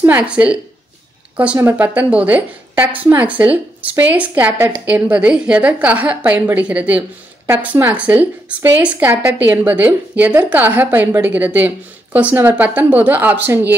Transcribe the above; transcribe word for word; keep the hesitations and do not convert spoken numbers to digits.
மேக்ஸில் question number பத்தொன்பது, Tux மேக்ஸில் ஸ்பேஸ் கேட்டட் என்பது எதற்காக பயன்படுகிறது? டக்ஸ் மேக்ஸில் ஸ்பேஸ் கேட்டட் என்பது எதற்காக பயன்படுகிறது? கொஸ்டின் நம்பர் பத்தொன்பது ஆப்ஷன் ஏ.